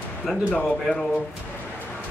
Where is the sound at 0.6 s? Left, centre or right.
Centre.